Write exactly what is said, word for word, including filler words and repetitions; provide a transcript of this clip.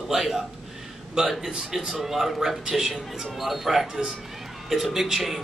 Layup. But it's, it's a lot of repetition. It's a lot of practice. It's a big change.